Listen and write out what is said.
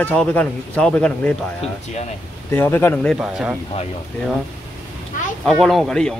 差不多欲到2礼拜啊。对啊，欲到2礼拜啊。厉害哦。对啊。啊，我拢有共你用。